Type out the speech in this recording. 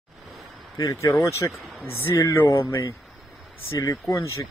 Пелькерочек зеленый. Силикончик.